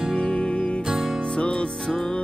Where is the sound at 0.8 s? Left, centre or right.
Right.